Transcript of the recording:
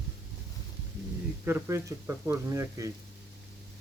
І кирпичик також м'який.